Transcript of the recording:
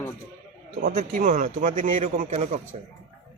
তোমাদের কি মনে হয়, তোমাদের নিয়ে এরকম কেন করছে?